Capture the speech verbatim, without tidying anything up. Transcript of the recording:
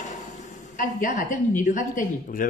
Alfgar a terminé de ravitailler. Donc j'avais